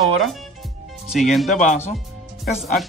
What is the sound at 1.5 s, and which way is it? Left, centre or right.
Speech, left.